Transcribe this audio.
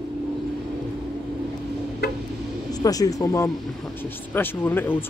Especially for mum, actually, especially for little.